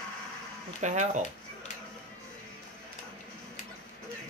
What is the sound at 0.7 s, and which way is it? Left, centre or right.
Speech, right.